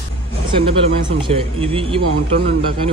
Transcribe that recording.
എന്റെ ബലമായ സംശയം, ഇത് ഈ വോണ്ടൺ ഉണ്ടാക്കാൻ.